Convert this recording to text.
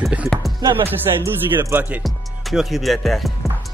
Not much to say, loser get a bucket. We'll keep it at that.